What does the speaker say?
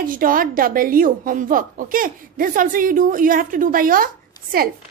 H dot W, homework. Okay, this also you have to do by yourself.